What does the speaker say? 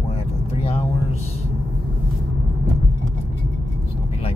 What, 3 hours? So it'll be like